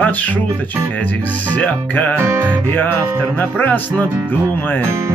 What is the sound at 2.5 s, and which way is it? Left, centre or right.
Music, left.